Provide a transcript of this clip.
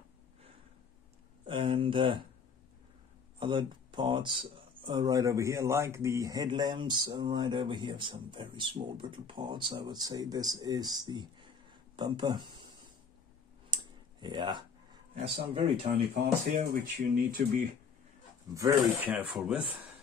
And other parts are right over here, like the headlamps are right over here. Some very small brittle parts. I would say this is the bumper. Yeah, there's some very tiny parts here which you need to be very careful with.